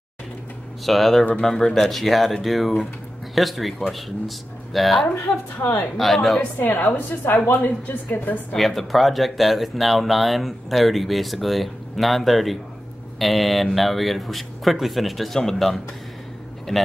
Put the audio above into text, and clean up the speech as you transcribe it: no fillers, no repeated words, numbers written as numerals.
So Heather remembered that she had to do history questions. That I don't have time. You don't understand. I wanted to just get this done. We have the project that it's now 9:30 basically. 9:30. And now we got to quickly finish this. It's almost done. And then